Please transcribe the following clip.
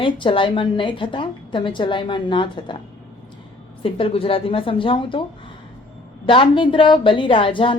ચલાયમાન નહીં થતા, તમે ચલાયમાન ના થતા. સિમ્પલ ગુજરાતીમાં સમજાવું તો દાનવેન્દ્ર બલિરાજાના.